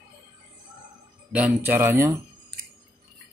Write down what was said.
Dan caranya.